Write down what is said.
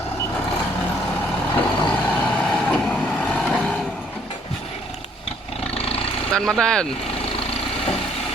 Maten, maten.